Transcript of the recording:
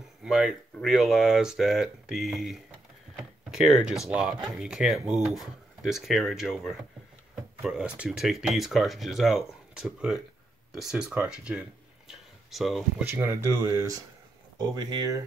Might realize that the carriage is locked and you can't move this carriage over for us to take these cartridges out to put the SiS cartridge in. So what you're going to do is over here.